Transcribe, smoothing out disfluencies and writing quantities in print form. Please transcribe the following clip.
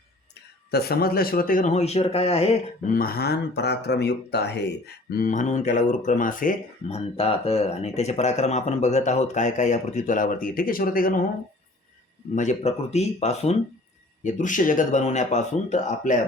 तर समजलं श्रोतेगण हो, ईश्वर काय आहे? महान पराक्रमयुक्त आहे, म्हणून त्याला उरुक्रम असे म्हणतात. आणि त्याचे पराक्रम आपण बघत आहोत काय काय या पृथ्वीतलावरती. ठीक आहे श्रोतेगण हो, म्हणजे प्रकृतीपासून हे दृश्य जगत बनवण्यापासून तर आपल्या.